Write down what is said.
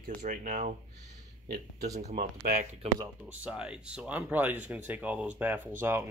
Because right now it doesn't come out the back, it comes out those sides. So I'm probably just going to take all those baffles out and